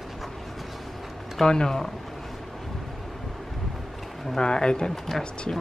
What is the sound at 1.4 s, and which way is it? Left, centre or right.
Speech, left.